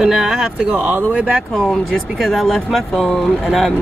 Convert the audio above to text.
So now I have to go all the way back home just because I left my phone and I'm